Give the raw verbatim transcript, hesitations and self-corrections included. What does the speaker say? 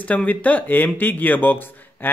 System with the A M T gearbox.